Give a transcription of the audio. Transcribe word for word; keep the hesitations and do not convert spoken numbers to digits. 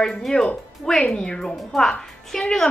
You，为你融化。听这个。